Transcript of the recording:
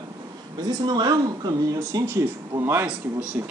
Mas esse não é um caminho científico, por mais que você